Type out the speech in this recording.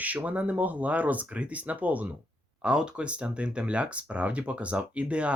Що вона не могла розкритись наповну. А от Константин Темляк справді показав ідеальний.